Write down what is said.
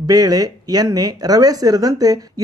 ಬೇಳೆ, ಎಣ್ಣೆ, ರವೆ ಸೇರಿದಂತೆ.